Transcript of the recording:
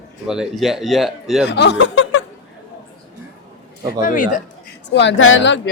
ဘာလဲရက်ရက်ရက်ဘူးလေဟုတ်ပါ မမီဟို dialogue.